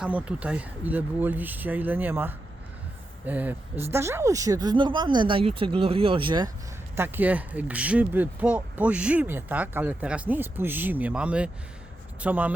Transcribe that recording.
Samo tutaj, ile było liści, a ile nie ma. Zdarzały się, to jest normalne na Juce Gloriozie, takie grzyby po zimie, tak? Ale teraz nie jest po zimie. Mamy, co mamy?